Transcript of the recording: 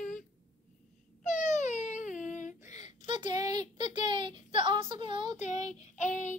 The day, the awesome old day, A.